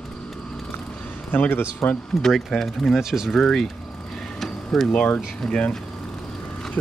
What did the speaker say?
And look at this front brake pad. I mean, that's just very, very large again.